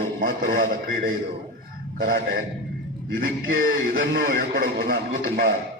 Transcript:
ಮಹತ್ತರವಾದ ಕ್ರೀಡೆ ಇದು ಕರಾಟೆ. ಇದನ್ನು ಹೇಳ್ಕೊಡಲು ಬಂದ ನನಗೂ ತುಂಬಾ.